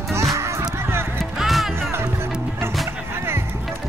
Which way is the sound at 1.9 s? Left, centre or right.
Right.